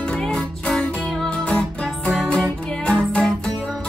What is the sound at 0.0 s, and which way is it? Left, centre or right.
Music, centre.